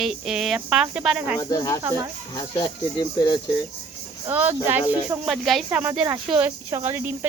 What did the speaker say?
পালতে পারেন হাঁস মুরগি খামার। হাঁসে একটি ডিম পেরেছে। ও গাইস, সুসংবাদ গাইস, আমাদের হাঁসও সকালে ডিম।